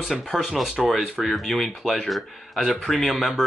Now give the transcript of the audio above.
And personal stories for your viewing pleasure. As a premium member,